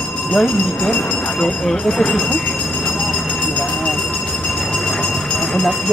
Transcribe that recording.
Yo indiqué que ese tipo, mira,